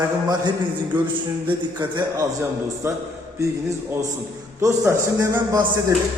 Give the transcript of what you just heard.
Saygım var. Hepinizin görüşünü de dikkate alacağım dostlar. Bilginiz olsun. Dostlar, şimdi hemen bahsedelim.